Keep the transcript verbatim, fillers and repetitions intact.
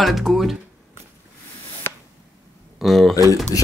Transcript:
Nicht gut. Ja, ey, ich